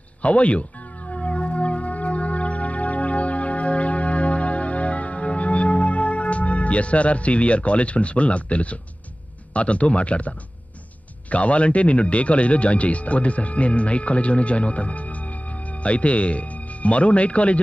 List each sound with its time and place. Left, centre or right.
0.2 s music: left
9.5 s speech: left